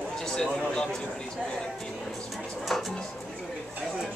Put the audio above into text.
He just said he would love to, but he's building theaters for his.